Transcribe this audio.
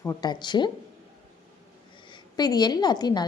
போட்டாச்சு. இப்போ இது எல்லாத்தையும்